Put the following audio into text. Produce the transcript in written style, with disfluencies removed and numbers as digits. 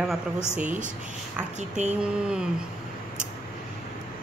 Gravar pra vocês. Aqui tem um...